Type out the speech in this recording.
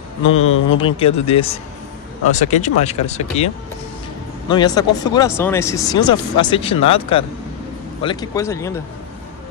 Num brinquedo desse. Não, isso aqui é demais, cara. Isso aqui... Não, e essa configuração, né? Esse cinza acetinado, cara. Olha que coisa linda.